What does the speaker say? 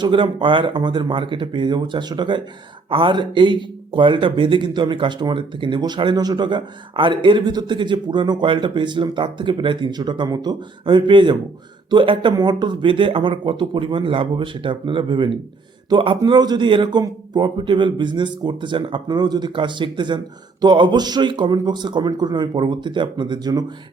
গ্রাম wire আমাদের মার্কেটে পেয়ে যাবো 400 টাকায়। আর এই কয়েলটা বেঁধে কিন্তু আমি কাস্টমারের থেকে নেবো 950 টাকা। আর এর ভিতর থেকে যে পুরানো কয়েলটা পেয়েছিলাম তার থেকে প্রায় 300 টাকা মতো আমি পেয়ে যাব। তো একটা মোটর বেঁধে আমার কত পরিমাণ লাভ হবে সেটা আপনারা ভেবে নিন। তো আপনারাও যদি এরকম প্রফিটেবল বিজনেস করতে চান, আপনারাও যদি কাজ শিখতে চান, তো অবশ্যই কমেন্ট বক্সে কমেন্ট করুন। আমি পরবর্তীতে আপনাদের জন্য।